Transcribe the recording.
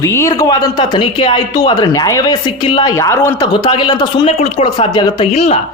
ದೀರ್ಘವಾದಂತ ತನಿಖೆ ಆಯ್ತು, ಆದ್ರೆ ನ್ಯಾಯವೇ ಸಿಕ್ಕಿಲ್ಲ, ಯಾರು ಅಂತ ಗೊತ್ತಾಗಿಲ್ಲ ಅಂತ ಸುಮ್ಮನೆ ಕುಳಿತುಕೊಳ್ಳೋಕೆ ಸಾಧ್ಯ ಆಗುತ್ತಾ? ಇಲ್ಲ.